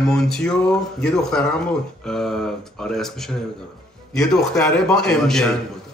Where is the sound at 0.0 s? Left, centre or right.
Centre.